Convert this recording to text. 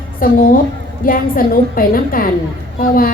สงบอย่างสนุกไปนำกัน เพราะว่า